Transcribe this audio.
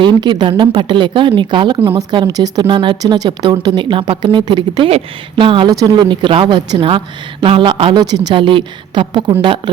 దేనికి దండం పట్టలేక నీ కాళ్ళకు నమస్కారం చేస్తున్నాను అర్చన చెప్తూ ఉంటుంది. నా పక్కనే తిరిగితే నా ఆలోచనలు నీకు రావు అర్చన, నా అలా ఆలోచించాలి తప్పకుండా.